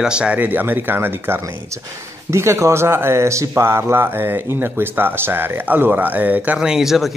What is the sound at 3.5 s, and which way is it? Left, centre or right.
Speech, right.